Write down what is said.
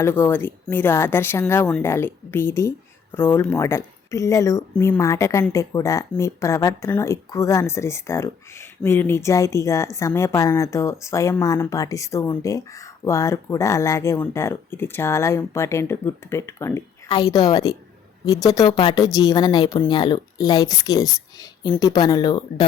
నాలుగవది, మీరు ఆదర్శంగా ఉండాలి. Be the role model. పిల్లలు మీ మాట కంటే కూడా మీ ప్రవర్తనను ఎక్కువగా అనుసరిస్తారు. మీరు నిజాయితీగా, సమయపాలనతో, స్వయంమానం పాటిస్తూ ఉంటే వారు కూడా అలాగే ఉంటారు. ఇది చాలా ఇంపార్టెంట్, గుర్తుపెట్టుకోండి. ఐదవది, విద్యతో పాటు జీవన నైపుణ్యాలు, లైఫ్ స్కిల్స్. ఇంటి పనులు,